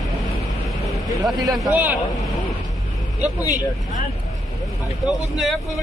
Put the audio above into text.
લખી લે. 21, 14 ને 21.